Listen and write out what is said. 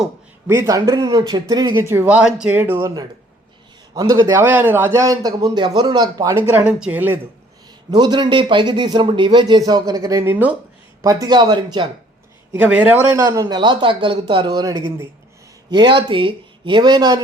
మీ తండ్రి నిన్ను క్షత్రియుడికి వివాహం చేయడు అన్నాడు. అందుకు దేవయాని, రాజా, ఇంతకు ముందు ఎవ్వరూ నాకు పాణిగ్రహణం చేయలేదు. నూతి నుండి పైకి తీసినప్పుడు నీవే చేసావు కనుక నేను నిన్ను పతిగా వరించాను. ఇక వేరెవరైనా నన్ను ఎలా తాకగలుగుతారు అని అడిగింది. యయాతి ఏమైనా